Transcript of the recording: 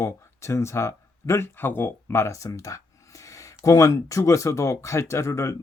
전사를 하고 말았습니다. 공은 죽어서도 칼자루를